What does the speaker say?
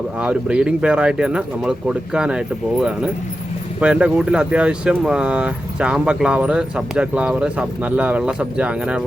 ആ ഒരു ബ്രീഡിംഗ് പെയറായിട്ട് തന്നെ നമ്മൾ കൊടുക്കാനായിട്ട് പോവുകയാണ്. അപ്പോൾ എന്റെ കൂട്ടിൽ അത്യാവശ്യം ചാമ്പ ക്ലാവർ, സബ്ജ ക്ലാവർ, നല്ല വെള്ള സബ്ജ അങ്ങനെയുള്ള